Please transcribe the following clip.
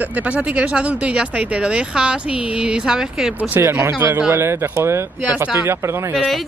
Te pasa a ti que eres adulto y ya está, y te lo dejas y sabes que pues sí, el momento te duele, te jode, te fastidias, perdona y ya está.